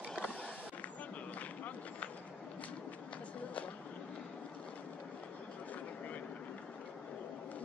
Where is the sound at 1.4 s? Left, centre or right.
Left.